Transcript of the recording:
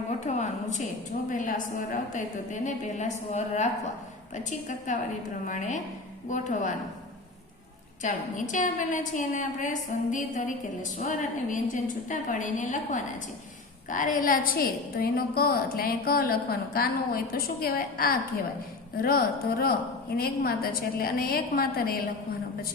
ગોઠવવાનું છે. જો પહેલા સ્વર આવતા હોય તો તેને પહેલા સ્વર રાખવા, પછી કક્કાવાળી પ્રમાણે ગોઠવવાનું. ચાલો, નીચે આપેલા છે એને આપણે સંધિ તરીકે, એટલે સ્વર અને વ્યંજન છૂટા પાડીને લખવાના છે. કારેલા છે તો એનો ક, એટલે અહીંયા ક લખવાનું. કાનો હોય તો શું કહેવાય? આ કહેવાય. ર તો ર, એને એક માત્ર છે એટલે અને એક માત્ર એ લખવાનો. પછી.